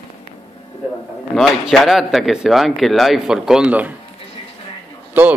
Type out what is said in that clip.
No hay charata que se banque el Air Force Cóndor. Todo.